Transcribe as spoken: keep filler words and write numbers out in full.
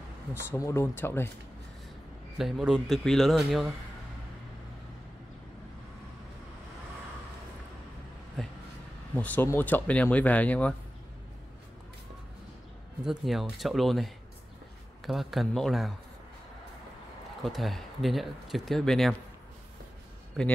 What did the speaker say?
Một số mẫu đôn chậu đây. Đây mẫu đôn tứ quý lớn hơn nhé các bác. Đây, một số mẫu chậu bên em mới về nha các bác. Rất nhiều chậu đôn này. Các bác cần mẫu nào thì có thể liên hệ trực tiếp bên em. Bên em.